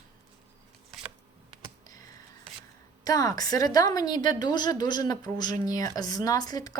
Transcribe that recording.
Так, середа мені йде дуже-дуже напружені з наслідками.